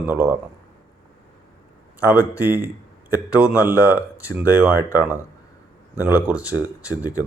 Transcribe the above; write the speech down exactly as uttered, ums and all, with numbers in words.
എന്നുള്ളതാണ്. ആ വ്യക്തി ഏറ്റവും നല്ല ചിന്തയുമായിട്ടാണ് നിങ്ങളെക്കുറിച്ച് ചിന്തിക്കുന്നത്.